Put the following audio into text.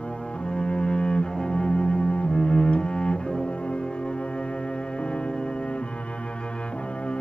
(no speech)